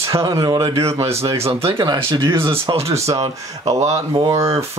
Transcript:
And what I do with my snakes. I'm thinking I should use this ultrasound a lot more.